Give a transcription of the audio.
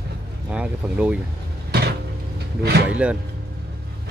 Đó, cái phần đuôi, đuôi quẩy lên.